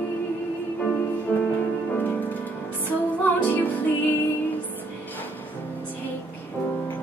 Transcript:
So won't you please take